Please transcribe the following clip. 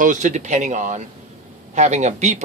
Opposed to depending on having a beeper.